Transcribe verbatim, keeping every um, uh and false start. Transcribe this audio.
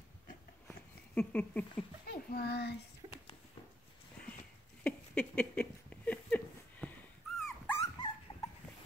It was.